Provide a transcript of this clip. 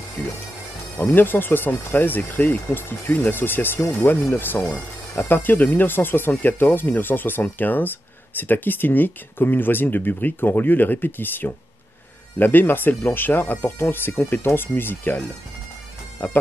En 1973 est créée et constituée une association Loi 1901. À partir de 1974-1975, c'est à Quistinic, commune voisine de Bubry, qu'ont lieu les répétitions. L'abbé Marcel Blanchard apportant ses compétences musicales. À